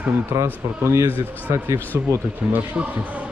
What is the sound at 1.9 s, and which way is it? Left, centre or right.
Speech, right.